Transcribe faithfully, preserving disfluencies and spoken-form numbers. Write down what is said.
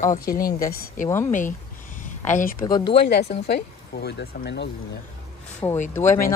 Ó, que lindas. Eu amei. Aí a gente pegou duas dessas, não foi? Foi, dessa menorzinha. Foi, duas.